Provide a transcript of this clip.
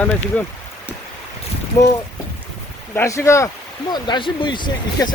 그다음에 지금 뭐 날씨가 뭐 날씨 뭐 있겠어요.